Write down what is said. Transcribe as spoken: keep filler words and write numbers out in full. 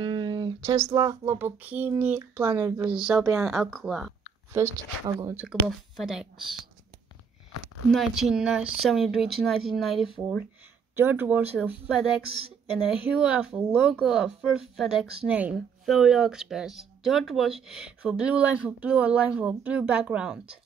Um, Tesla, Lamborghini, Planet versus. Zombie and Aqua. First, I'm going to talk about FedEx. nineteen seventy-three to nineteen ninety-four, George works for FedEx and the hero of the logo of first FedEx name, Federal Express. George works for blue line for blue line for blue background.